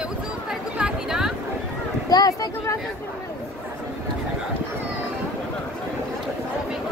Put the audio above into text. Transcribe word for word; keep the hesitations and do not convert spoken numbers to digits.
Uțu, stai cu tati, da? Da, stai că vreau să filmez.